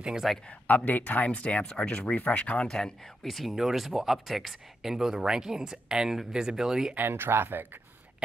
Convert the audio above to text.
Things like update timestamps or just refresh content, we see noticeable upticks in both rankings and visibility and traffic.